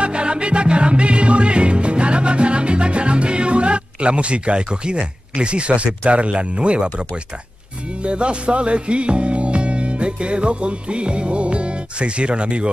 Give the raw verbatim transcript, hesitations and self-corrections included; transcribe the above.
La música escogida les hizo aceptar la nueva propuesta. Si me das a elegir, me quedo contigo. Se hicieron amigos.